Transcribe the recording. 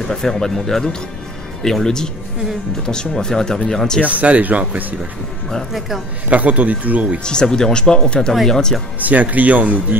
Pas faire, on va demander à d'autres. Et on le dit. On dit attention, on va faire intervenir un tiers. Et ça, les gens apprécient vachement. Voilà. D'accord. Par contre, on dit toujours oui. Si ça vous dérange pas, on fait intervenir un tiers. Si un client nous dit